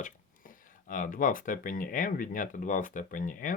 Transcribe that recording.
2 в степені m відняти 2 в степені n.